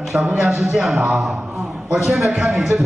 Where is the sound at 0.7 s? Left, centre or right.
Centre.